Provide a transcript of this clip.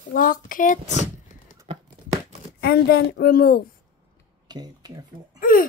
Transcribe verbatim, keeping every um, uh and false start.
Lock it and then remove. Okay, careful.